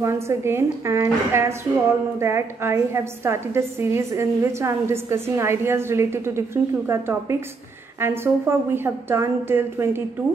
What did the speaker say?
Once again, and as you all know that I have started a series in which I am discussing ideas related to different CueCat topics, and so far we have done till 22.